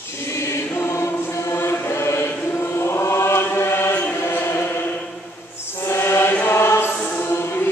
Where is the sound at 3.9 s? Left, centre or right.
Left.